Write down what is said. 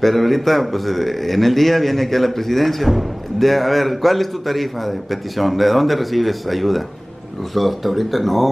Pero ahorita, pues en el día viene aquí a la presidencia. A ver, ¿cuál es tu tarifa de petición? ¿De dónde recibes ayuda? Pues hasta ahorita no.